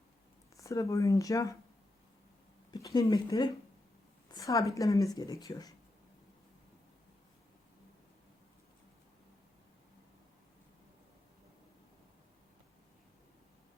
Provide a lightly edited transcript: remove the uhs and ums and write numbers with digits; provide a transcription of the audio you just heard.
Sıra boyunca bütün ilmekleri sabitlememiz gerekiyor.